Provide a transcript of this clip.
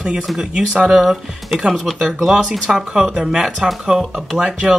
Get some good use out of. It comes with their glossy top coat, their matte top coat, a black gel